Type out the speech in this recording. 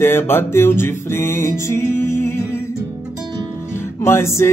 Bateu de frente, mas sei.